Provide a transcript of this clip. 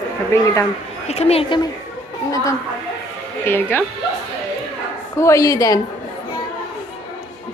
I bring you down. Hey, come here, come here. Come here down. Here you go. Who are you then?